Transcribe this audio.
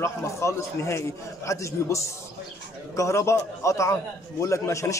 رحمه خالص نهائي، محدش بيبص. كهرباء قطعه، بيقول لك مش.